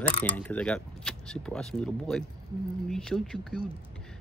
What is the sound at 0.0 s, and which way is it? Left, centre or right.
Speech, centre.